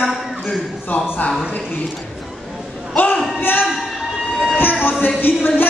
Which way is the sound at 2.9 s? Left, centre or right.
Left.